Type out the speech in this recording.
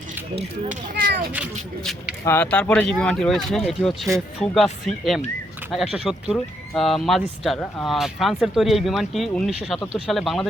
তারপরে যে বিমানটি রয়েছে এটি হচ্ছে ফুগা CM 170 মাজিস্টার। ফ্রান্সের তৈরি এই বিমানটি 1977 সালে বাংলাদেশ।